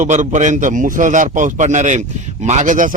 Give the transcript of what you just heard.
ऑक्टोबरपर्यंत मुसळधार पाऊस पडणार आहे. मागं जसा.